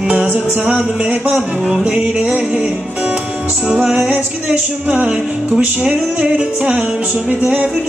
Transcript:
Now's the time to make my move, lady. So I ask you that you mind, could we share a little time? Show me that.